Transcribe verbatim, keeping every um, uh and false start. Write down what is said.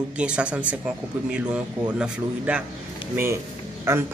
Gen swasannsenk ankò premye lo ankò nan Florida, men ann.